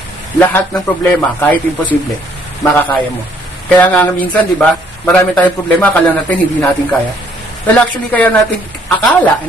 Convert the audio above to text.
Lahat ng problema, kahit imposible, makakaya mo. Kaya nga minsan, di ba, marami tayong problema, akala natin hindi natin kaya. Well, actually, kaya natin akala.